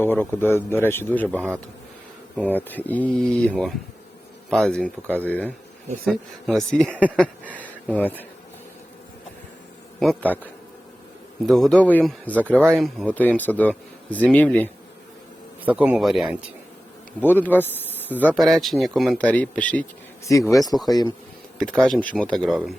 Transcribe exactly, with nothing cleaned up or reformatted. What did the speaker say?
Року, до, до речі, дуже багато. От. І о, палець він показує, да? Оси? Оси. От. От так. Догодовуємо, закриваємо, готуємося до зимівлі в такому варіанті. Будуть у вас заперечення, коментарі, пишіть, всіх вислухаємо, підкажемо, чому так робимо.